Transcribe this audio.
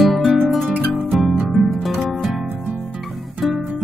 (no speech)